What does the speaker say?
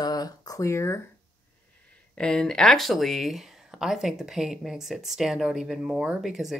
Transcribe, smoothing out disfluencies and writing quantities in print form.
Clear. And actually, I think the paint makes it stand out even more because